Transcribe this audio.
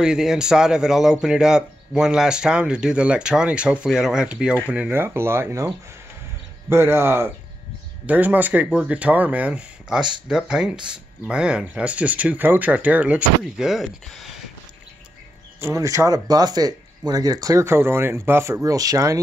You the inside of it. I'll open it up one last time to do the electronics. Hopefully I don't have to be opening it up a lot, you know. But there's my skateboard guitar, man. That paint's, man, that's just two coats right there. It looks pretty good. I'm going to try to buff it when I get a clear coat on it and buff it real shiny.